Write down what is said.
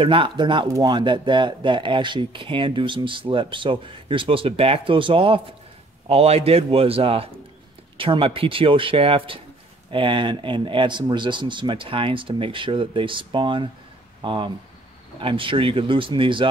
They're not one that actually can do some slip. So you're supposed to back those off. All I did was turn my PTO shaft and add some resistance to my tines to make sure that they spun. I'm sure you could loosen these up.